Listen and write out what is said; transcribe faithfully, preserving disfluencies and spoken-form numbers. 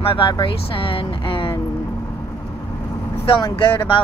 My vibration and feeling good about